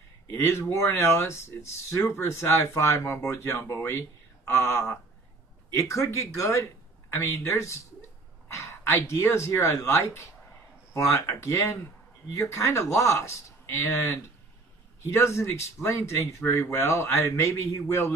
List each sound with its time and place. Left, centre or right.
0.3 s speech: left